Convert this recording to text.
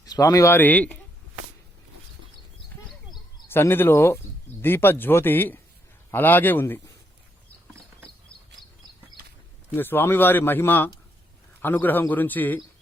స్వామివారి సన్నిధిలో దీపజ్యోతి అలాగే ఉంది. స్వామివారి మహిమ అనుగ్రహం గురించి.